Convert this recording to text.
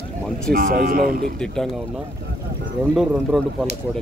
మంచి సైజులో ఉండి దిట్టంగా ఉన్న రెండు రెండు రెండు పళ్ళ కోడలు.